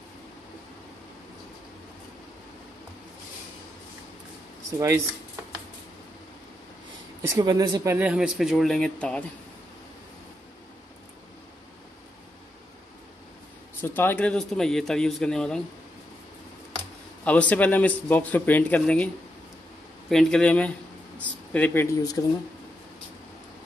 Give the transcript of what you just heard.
So guys, इसको करने से पहले हम इसमें जोड़ लेंगे तार। सो तार के लिए दोस्तों मैं ये तार यूज़ करने वाला हूँ। अब उससे पहले हम इस बॉक्स को पेंट कर लेंगे। पेंट के लिए मैं spray paint use करूँगा।